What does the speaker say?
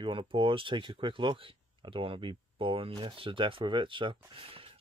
You want to pause, take a quick look. I don't want to be boring you to death with it, so.